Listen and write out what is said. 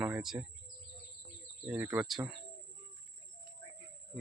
হয়েছে, এই দেখতে পাচ্ছ।